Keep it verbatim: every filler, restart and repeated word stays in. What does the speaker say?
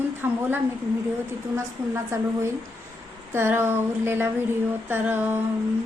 थांबवला मी व्हिडिओ, तिथूनच पुन्हा चालू होईल. तर उरलेला व्हिडिओ तर.